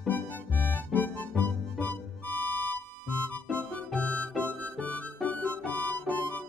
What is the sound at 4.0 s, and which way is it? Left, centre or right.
Music, left.